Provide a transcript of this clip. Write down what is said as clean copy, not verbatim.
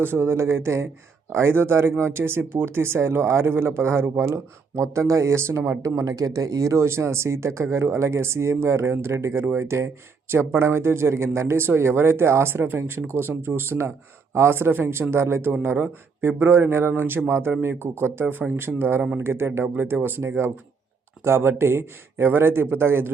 సోదరులకైతే 5వ తారీఖున వచ్చేసి పూర్తి స్థాయిలో 6,016 రూపాయలు మొత్తంగా వేస్తున్నట్టు మనకైతే ఈ రోజున సీతక్క గారు అలాగే సీఎం గారు రేవంత్ రెడ్డి గారు అయితే చెప్పడం అయితే జరిగిందండి. సో ఎవరైతే ఆసరా పెన్షన్ కోసం చూస్తున్న ఆసరా పెన్షన్దారులు అయితే ఉన్నారో ఫిబ్రవరి నెల నుంచి మాత్రం మీకు కొత్త పెన్షన్ ద్వారా మనకైతే డబ్బులు అయితే వస్తున్నాయి. కాబట్టి ఎవరైతే ఇప్పుడు దాకా ఎదురు